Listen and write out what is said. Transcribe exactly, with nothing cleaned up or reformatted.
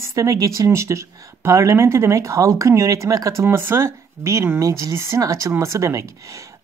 Sisteme geçilmiştir. Parlamento demek halkın yönetime katılması, bir meclisin açılması demek.